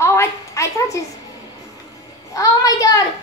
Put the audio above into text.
Oh, I touched his. Oh my god!